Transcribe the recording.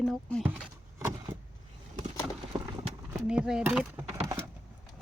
นกนี่ อันนี้ radish.